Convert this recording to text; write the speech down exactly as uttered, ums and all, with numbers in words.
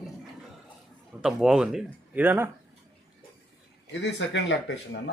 అంత బాగుంది. ఇదేనా? ఇది సెకండ్ లాక్టేషన్ అన్న.